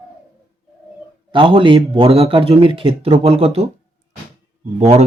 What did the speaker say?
তাহলে বর্গাকার জমির ক্ষেত্রফল কত?